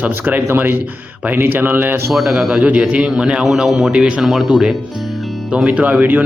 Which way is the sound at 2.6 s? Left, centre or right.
Centre.